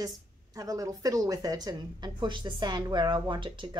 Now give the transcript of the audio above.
Just have a little fiddle with it and push the sand where I want it to go.